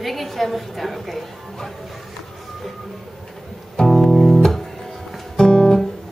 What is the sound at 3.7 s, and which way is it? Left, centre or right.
Music, centre.